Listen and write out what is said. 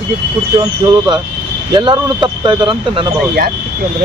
Gift ಕೊಡ್ತೀವಿ ಅಂತ ಹೇಳೋದ ಎಲ್ಲರೂ ತಪ್ತಾ ಇದಾರೆ ಅಂತ ನನ್ನ ಭಾವನೆ. ಯಾಕೆ ಅಂದ್ರೆ.